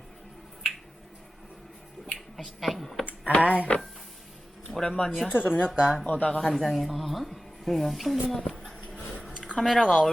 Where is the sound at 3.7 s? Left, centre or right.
Left.